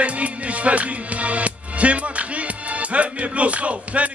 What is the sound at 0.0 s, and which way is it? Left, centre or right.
Music, right.